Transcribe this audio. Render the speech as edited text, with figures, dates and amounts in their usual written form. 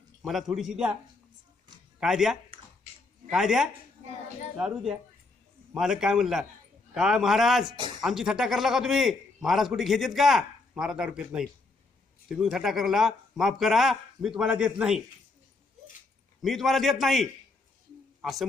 मला थोडीशी द्या. काय द्या? काय द्या? दारू द्या. मालक काय म्हणला? काय महाराज, आमची थट्टा करला का तुम्ही? महाराज कुठे घेतेत का? महाराज दारू पित नाहीत. तुम्ही थट्टा करला, माफ करा, मी तुम्हाला देत नाही, मी तुम्हाला देत नाही असं.